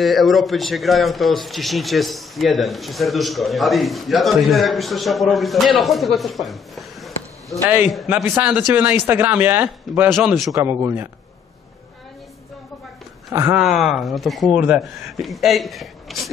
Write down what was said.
Europy dzisiaj grają, to wciśnijcie jeden, czy serduszko, nie wiem. Adi, ja tam idę, jakbyś coś chciał porobić, to... Nie no, chodź, tylko coś powiem. Ej, napisałem do ciebie na Instagramie, bo ja żony szukam ogólnie. Aha, no to kurde. Ej,